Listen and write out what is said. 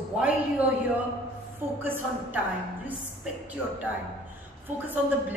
While you are here, focus on time, respect your time, focus on the